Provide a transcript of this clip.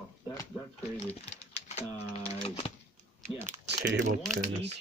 That's crazy. Yeah. Table tennis.